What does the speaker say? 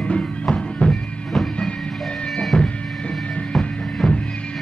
(no speech)